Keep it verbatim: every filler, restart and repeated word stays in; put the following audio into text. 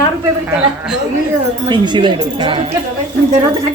ದहा रुपये बघ त्याला. ಹಿಂಗೆ ಸೀದಾ ಇಡು. ದರ್ವಾಜ.